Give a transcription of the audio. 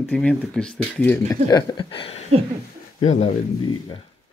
Sentimiento que usted tiene. Dios la bendiga.